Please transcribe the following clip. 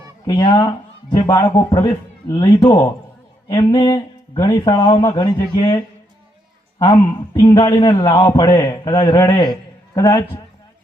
કે અહીંયા જે બાળકો પ્રવેશ લીધો એમને ઘણી શાળાઓમાં ઘણી જગ્યાએ આમ ટીંગાળીને લાવવા પડે, કદાચ રડે, કદાચ.